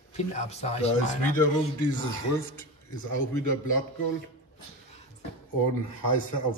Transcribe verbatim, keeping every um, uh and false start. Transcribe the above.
Pin-Up, sag ich mal. Da ist wiederum diese Schrift, ist auch wieder Blattgold und heißt auf